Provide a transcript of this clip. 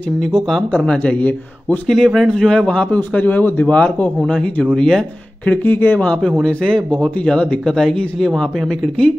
Chimney को काम करना चाहिए। उसके लिए फ्रेंड्स जो है वहाँ पे उसका जो है वो दीवार को होना ही जरूरी है। खिड़की के वहाँ पे होने से बहुत ही ज़्यादा दिक्कत आएगी, इसलिए वहाँ पे हमें खिड़की।